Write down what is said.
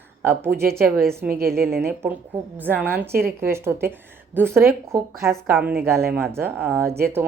पूजेच्या वेळेस मी गेलेले नाही, पण खूप जणांची रिक्वेस्ट होते. दुसरे एक खूप खास काम निघालं आहे माझं, जे तुम्हाला.